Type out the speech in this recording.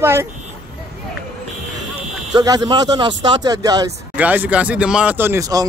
Bye. So guys, the marathon has started, guys. Guys, you can see the marathon is on.